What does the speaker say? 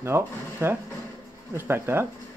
No? Okay. Respect that.